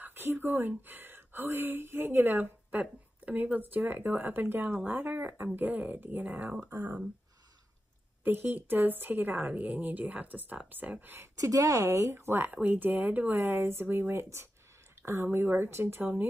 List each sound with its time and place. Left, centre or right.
0.0 s a woman's voice: right
6.7 s speech: right
8.2 s a woman's voice: right
11.3 s speech: right